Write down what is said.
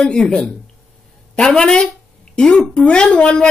Even. তার মানে u2n 1 by